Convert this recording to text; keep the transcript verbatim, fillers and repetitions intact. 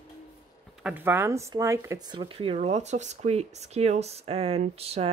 advanced, like it's require lots of skills and uh,